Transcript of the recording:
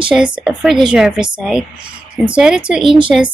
Inches for the driver's side and 22 inches.